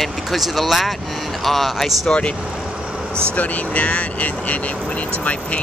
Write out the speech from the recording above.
And because of the Latin, I started studying that, and it went into my painting.